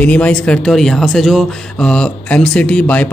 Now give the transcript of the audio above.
Minimise करते हैं और यहाँ से जो MCT bypass.